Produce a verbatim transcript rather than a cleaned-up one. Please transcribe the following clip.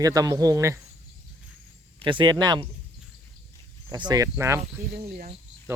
ก็ตำบักฮุงเนี่ย เกษตรน้ำ เกษตรน้ำ สีเหลือง